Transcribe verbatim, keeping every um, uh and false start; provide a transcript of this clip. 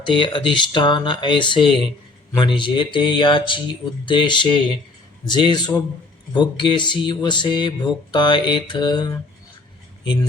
ते अधिष्ठान ऐसे म्हणिजे ते याची उद्देशे जे स्वभोग्येसी वसे भोक्ता येथ.